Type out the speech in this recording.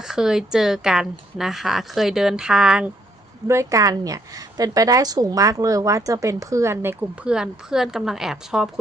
เคยเจอกันนะคะเคยเดินทาง ด้วยกันเนี่ย เป็นไปได้สูงมากเลยว่าจะเป็นเพื่อนในกลุ่มเพื่อน เพื่อนกำลังแอบชอบคุณ